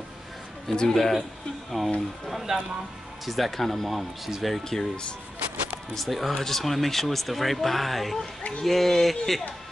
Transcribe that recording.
And do that. I'm that mom. She's that kind of mom. She's very curious. It's like, oh, I just want to make sure it's the right buy. Yay!